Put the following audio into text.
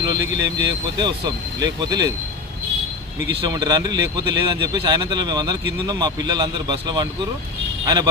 లొల్లిగిలు ఏం చేయకపోతే వస్తాం, లేకపోతే లేదు, మీకు ఇష్టం ఉంటే రండి, లేకపోతే లేదని చెప్పేసి ఆయనంతలో మేము అందరం కింద ఉన్నాం. మా పిల్లలు అందరూ బస్సులో వండుకురు. ఆయన.